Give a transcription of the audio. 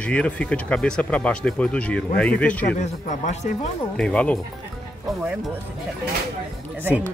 Gira, fica de cabeça para baixo depois do giro. É Quando fica de investido. cabeça para baixo tem valor. Tem valor. Como é, moça? Sim.